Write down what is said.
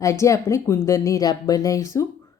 આજે આપણે ગુંદરની રાબ બનાવીશું.